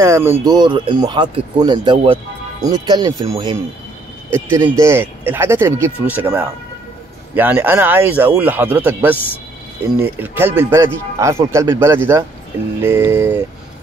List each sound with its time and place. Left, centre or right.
0.0 s speech: centre
10.2 s speech: centre